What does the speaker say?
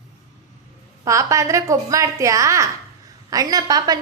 ಪಾಪ ಅಂದರೆ ಕೊಬ್ಬು ಮಾಡ್ತೀಯಾ ಅಣ್ಣ ಪಾಪ.